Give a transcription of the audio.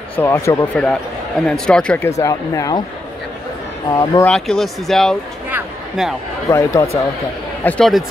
So October for that. And then Star Trek is out now. Miraculous is out now. Now. Right, I thought so. Okay. I started.